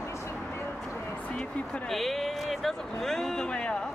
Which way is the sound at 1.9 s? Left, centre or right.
Centre.